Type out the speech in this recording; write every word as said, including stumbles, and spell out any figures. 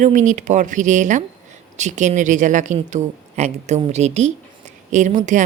Minute পর ফিরে এলাম। চিকেন রেজালা কিন্তু একদম রেডি। এর মধ্যে।